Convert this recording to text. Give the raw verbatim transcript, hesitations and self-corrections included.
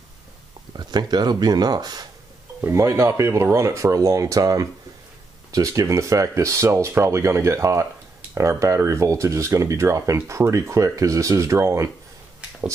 I think that'll be enough. We might not be able to run it for a long time, just given the fact this cell's probably gonna get hot and our battery voltage is gonna be dropping pretty quick 'cause this is drawing. Let's